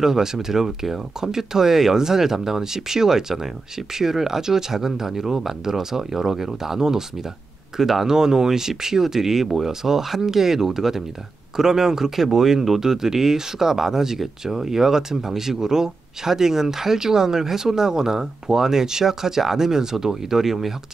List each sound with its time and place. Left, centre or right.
0.0 s speech: centre